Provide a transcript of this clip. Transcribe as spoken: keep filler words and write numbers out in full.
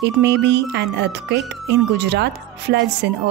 It may be an earthquake in Gujarat, floods in